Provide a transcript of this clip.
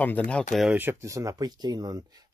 Den här jag köpte sån här på Ica innan.